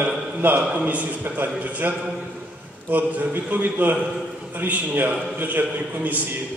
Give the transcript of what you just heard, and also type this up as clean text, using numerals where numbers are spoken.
На комісії з питань бюджету. От, відповідно рішення бюджетної комісії.